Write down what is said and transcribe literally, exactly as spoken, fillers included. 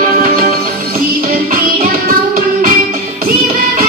ஜீவ கிரீடம் உண்டு. ஜீவ.